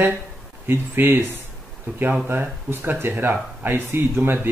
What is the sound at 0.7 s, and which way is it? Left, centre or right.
Speech, right.